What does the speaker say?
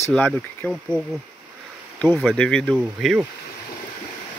Esse lado aqui que é um pouco turva devido ao rio.